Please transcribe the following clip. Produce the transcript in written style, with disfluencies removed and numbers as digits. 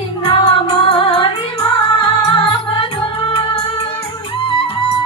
Na.